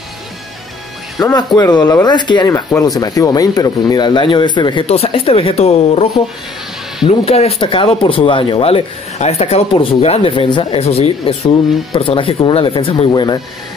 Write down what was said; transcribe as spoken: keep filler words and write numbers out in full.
No me acuerdo, la verdad es que ya ni me acuerdo si me activo main, pero pues mira, el daño de este Vegeto, o sea, este Vegeto rojo nunca ha destacado por su daño, ¿vale? Ha destacado por su gran defensa, eso sí, es un personaje con una defensa muy buena.